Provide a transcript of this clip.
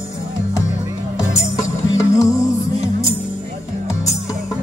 To be moving.